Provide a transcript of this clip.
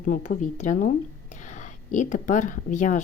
Одну повітряну. І тепер в'яжемо.